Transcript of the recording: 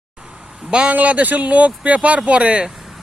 বাংলাদেশের লোক পেপার পড়ে।